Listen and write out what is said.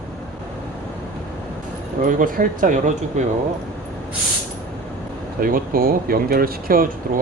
이걸 살짝 열어주고요. 자, 이것도 연결을 시켜 주도록.